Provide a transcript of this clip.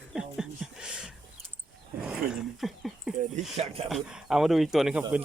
เอามาดูอีกตัวหนึงครับเป็น